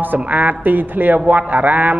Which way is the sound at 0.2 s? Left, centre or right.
Right.